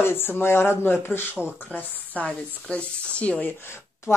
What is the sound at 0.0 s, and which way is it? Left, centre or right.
A woman's voice, left.